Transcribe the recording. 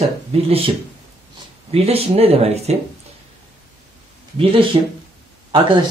Birleşim. Birleşim ne demekti? Birleşim arkadaşlar.